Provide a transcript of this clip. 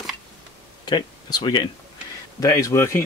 Okay, that's what we're getting. That is working.